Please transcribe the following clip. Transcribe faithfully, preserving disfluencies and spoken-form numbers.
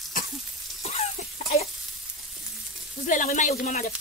आया, बुजिलायलांबाय मा एवदों मा मादों।